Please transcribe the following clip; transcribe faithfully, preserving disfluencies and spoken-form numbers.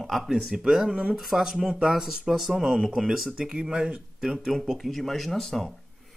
A princípio é, não é muito fácil montar essa situação não. No começo você tem que ter, ter um pouquinho de imaginação.